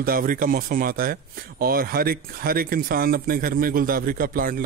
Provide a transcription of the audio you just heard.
गुलदावरी का मौसम आता है और हर एक इंसान अपने घर में गुलदावरी का प्लांट।